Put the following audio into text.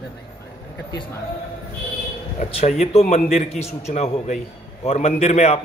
नहीं पाया। 31 मार्च। अच्छा, ये तो मंदिर की सूचना हो गई। और मंदिर में आप।